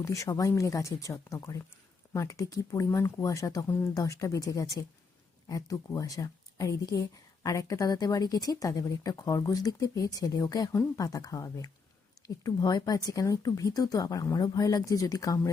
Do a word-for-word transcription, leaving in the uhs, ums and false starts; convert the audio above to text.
বৌদি সবাই মিলে গাছের যত্ন করে। মাটিতে কি পরিমাণ কুয়াশা, তখন দশটা বেজে গেছে, এত কুয়াশা। আর এদিকে আর একটা দাদাতে বাড়ি গেছি, তাদের বাড়ি একটা খরগোশ দেখতে পেয়ে ছেলে ওকে এখন পাতা খাওয়াবে। একটু ভয় পাচ্ছে, কেন একটু ভীতু তো, আবার আমারও ভয় লাগছে যদি কামড়ে।